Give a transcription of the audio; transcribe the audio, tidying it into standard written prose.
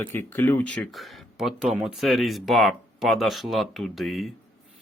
Такий ключик. Потом оця різьба подошла туди.